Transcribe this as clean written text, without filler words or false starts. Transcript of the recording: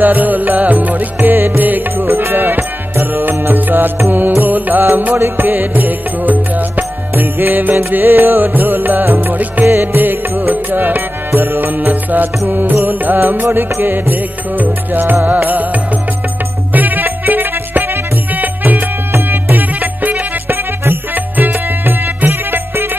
रोला मुड़ के देखो चा, करो नशा तू ओला मुड़ के देखो चा। रंगे वेंदे ओ ढोला मुड़ के देखो चा, करो नशा तू ओला मुड़ के देखो चा।